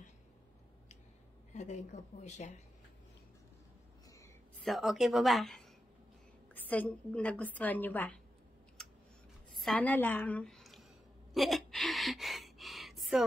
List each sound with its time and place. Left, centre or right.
1.5 s speech: left
4.6 s a woman's voice: centre
9.6 s a woman's voice: centre
11.3 s a sound: centre